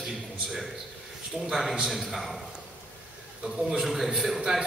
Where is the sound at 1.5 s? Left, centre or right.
Centre.